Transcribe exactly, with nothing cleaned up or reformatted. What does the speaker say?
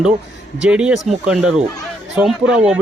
JDS ಮುಖಂಡರು ಸೋಂಪುರ ಹೋಬಳಿ.